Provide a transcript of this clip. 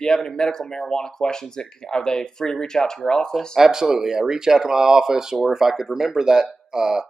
You have any medical marijuana questions, are they free to reach out to your office? Absolutely. I reach out to my office, or if I could remember that